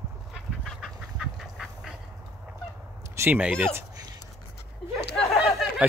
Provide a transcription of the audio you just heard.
She made it. I